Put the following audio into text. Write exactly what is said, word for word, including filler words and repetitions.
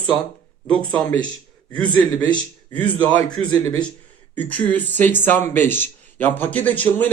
doksan, doksan beş, yüz elli beş, yüz daha iki yüz elli beş, iki yüz seksen beş. Ya paket açılımıyla.